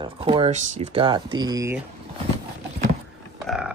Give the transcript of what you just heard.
Of course, you've got the